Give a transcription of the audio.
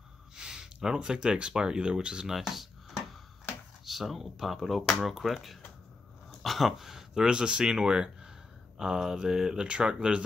I don't think they expire either, which is nice. So we'll pop it open real quick. There is a scene where the truck, there's